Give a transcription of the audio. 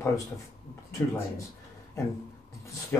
Opposed to two lanes. And still.